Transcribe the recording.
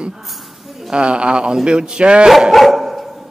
Are on wheelchair.